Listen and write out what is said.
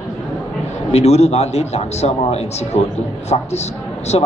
Minuttet var lidt langsommere end sekundet. Faktisk så.